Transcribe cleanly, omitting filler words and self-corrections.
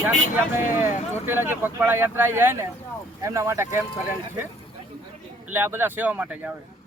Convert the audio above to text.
જ્યાં સુધી આપણે ચોટીલા જે પગપાળા યાત્રા જાય ને એમના માટે કેમ્પ કરેલ છે. એટલે આ બધા સેવા માટે જ આવે.